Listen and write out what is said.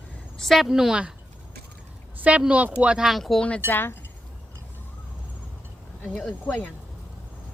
แซบนัว แซบนัวครัวทางโค้งนะจ๊ะ อันนี้เอิ้นครัวหยัง